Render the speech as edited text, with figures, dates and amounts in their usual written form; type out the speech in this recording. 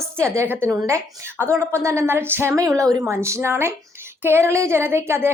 അദ്ദേഹത്തിനുണ്ട്. അതോടൊപ്പം തന്നെ നല്ല ക്ഷമയുള്ള ഒരു മനുഷ്യനാണ്. കേരളീയ ജനതയ്ക്ക് അദ്ദേഹം.